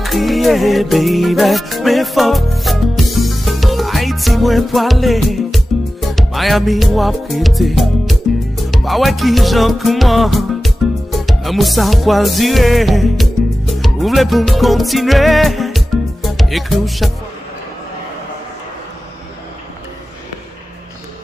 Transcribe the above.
Kriye, baby, men fò. Haiti mwen pwale, Miami wap rete. Pa wè ki jan kouman, l'amour sa pral dire. Ou vle pou m kontinye, ekri ou chak fwa.